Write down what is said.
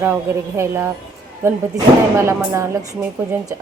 वगैरे घ्यायला, गणपतीच्या टायमाला म्हणा, लक्ष्मीपूजनच्या.